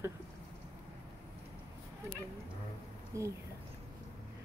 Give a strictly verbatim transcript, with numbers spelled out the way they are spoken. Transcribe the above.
Yeah.